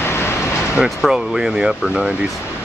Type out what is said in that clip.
And it's probably in the upper 90s.